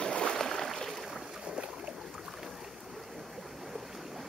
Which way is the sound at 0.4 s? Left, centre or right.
Centre.